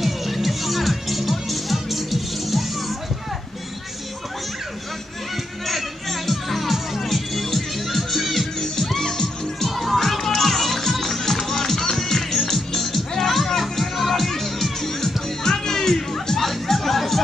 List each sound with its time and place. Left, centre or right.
0.0 s music: centre
5.7 s music: centre
8.9 s music: centre
9.7 s music: centre
16.3 s music: centre